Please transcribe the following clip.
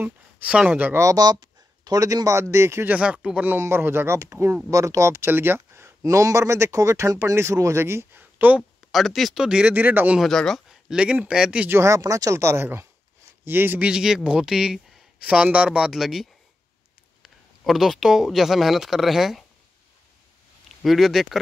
सण हो जाएगा। अब आप थोड़े दिन बाद देखिए, जैसा अक्टूबर नवंबर हो जाएगा, अक्टूबर तो आप चल गया, नवंबर में देखोगे ठंड पड़नी शुरू हो जाएगी, तो 38 तो धीरे धीरे डाउन हो जाएगा, लेकिन 35 जो है अपना चलता रहेगा। ये इस बीज की एक बहुत ही शानदार बात लगी। और दोस्तों जैसा मेहनत कर रहे हैं, वीडियो देखकर।